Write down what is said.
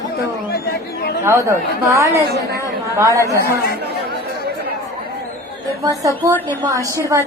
ಹೌದೌದು. ಬಹಳ ಜನ. ಬಹಳ ಜನ. ನಿಮ್ಮ ಸಪೋರ್ಟ್, ನಿಮ್ಮ ಆಶೀರ್ವಾದ.